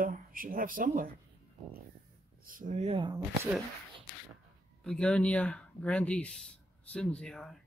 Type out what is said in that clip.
Should have somewhere. So yeah, that's it. Begonia grandis, Simsii.